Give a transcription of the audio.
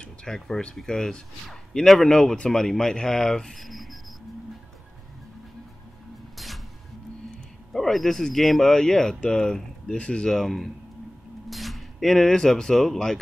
To attack first because you never know what somebody might have. All right, this is game. Yeah, this is the end of this episode. Like,